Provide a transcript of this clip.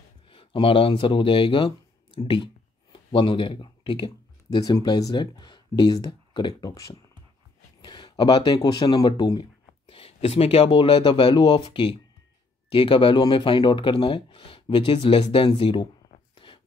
हमारा आंसर हो जाएगा डी, 1 हो जाएगा, ठीक है। This implies that D is the correct option. अब आते हैं क्वेश्चन नंबर 2 में। इसमें क्या बोल रहा है, the value of k, k का वैल्यू हमें फाइंड आउट करना है which is less than 0।